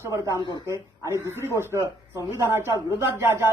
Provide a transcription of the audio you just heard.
वर्षभर काम करतोय. आणि दुसरी गोष्ट, संविधानाच्या विरोधात ज्या ज्या